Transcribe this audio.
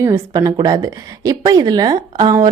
Use பண்ணக்கூடாது. இப்போ இதில் ஒரு